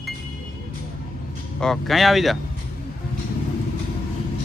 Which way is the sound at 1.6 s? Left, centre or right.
Centre.